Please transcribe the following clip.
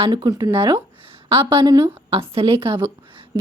అనుకుంటున్నారో ఆ పనులు అస్సలే కావు.